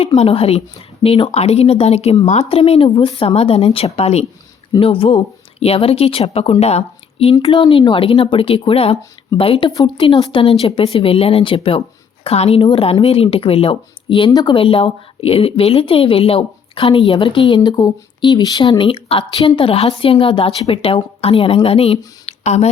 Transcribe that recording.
మనోహరి, నేను అడిగిన దానికి మాత్రమే నువ్వు సమాధానం చెప్పాలి. నువ్వు ఎవరికీ చెప్పకుండా ఇంట్లో నిన్ను అడిగినప్పటికీ కూడా బయట ఫుడ్ తినొస్తానని చెప్పేసి వెళ్ళానని చెప్పావు. కానీ నువ్వు రణ్వీర్ ఇంటికి వెళ్ళావు. ఎందుకు వెళ్ళావు? వెళితే వెళ్ళావు, కానీ ఎవరికి ఎందుకు ఈ విషయాన్ని అత్యంత రహస్యంగా దాచిపెట్టావు అని అనగానే అమర్.